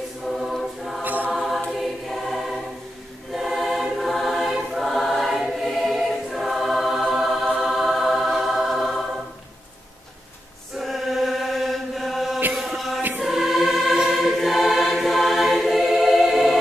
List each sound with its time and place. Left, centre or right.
0.6 s choir: centre
1.0 s choir: right
1.3 s choir: centre
10.8 s chant: centre
13.1 s music: centre
14.1 s choir: centre